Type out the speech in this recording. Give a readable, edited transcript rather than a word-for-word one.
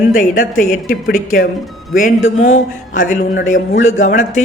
எந்த இடத்தை எட்டி பிடிக்க வேண்டுமோ அதில் உன்னுடைய முழு கவனத்தை.